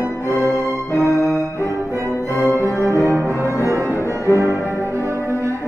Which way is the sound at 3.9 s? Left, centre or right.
Left.